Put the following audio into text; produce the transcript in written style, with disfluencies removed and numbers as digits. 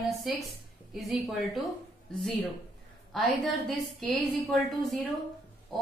6 is equal to 0. Either this k is equal to 0.